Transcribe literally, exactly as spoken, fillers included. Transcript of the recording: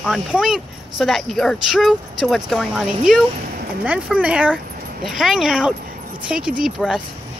On point so that you're true to what's going on in you. And then from there, you hang out, you take a deep breath.